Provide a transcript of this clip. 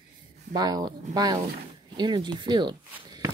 Bio energy field.